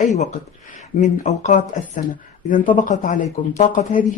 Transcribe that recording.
أي وقت من أوقات السنة. إذا انطبقت عليكم طاقة هذه.